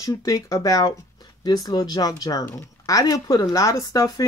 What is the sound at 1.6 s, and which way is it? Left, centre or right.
Speech, left.